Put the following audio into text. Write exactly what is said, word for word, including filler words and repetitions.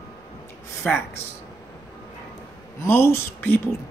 Facts. Most people